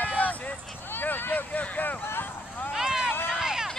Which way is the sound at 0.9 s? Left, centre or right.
Left.